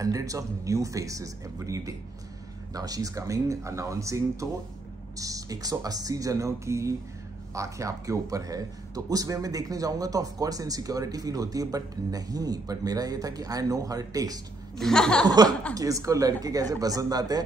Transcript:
Hundreds of new faces every day. Now she's coming announcing, तो 180 जनों की आंखें आपके ऊपर है, तो उस वे में देखने जाऊंगा तो of course insecurity feel होती है, बट नहीं, बट मेरा ये था कि I know her test कि इसको लड़के कैसे पसंद आते हैं।